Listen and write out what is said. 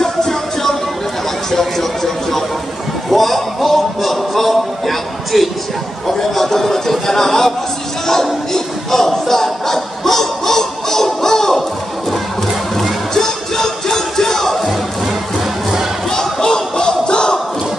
冲冲，冲冲冲冲，狂轰猛冲杨俊祥，OK 吗？就这么简单了。好，我们试一下，来，1、2、3，来，轰轰轰轰，冲冲冲冲，狂轰猛冲。